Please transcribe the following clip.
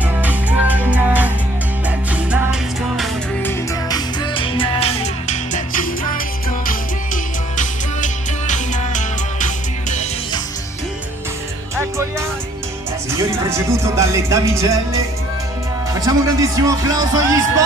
Eccoli. Signori, preceduto dalle damigelle, facciamo un grandissimo applauso agli sposi.